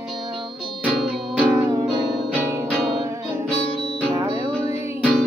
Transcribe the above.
Am and who I really was. How did we?